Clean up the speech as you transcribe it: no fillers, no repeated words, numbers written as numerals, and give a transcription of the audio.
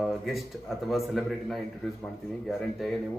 Guest ಅಥವಾ ಸೆಲೆಬ್ರಿಟಿನ introduce ಮಾಡ್ತೀನಿ. ಗ್ಯಾರಂಟಿಯಾಗಿ ನೀವು.